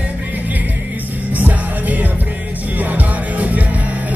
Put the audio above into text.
Sempre quis estar na minha frente, agora eu quero.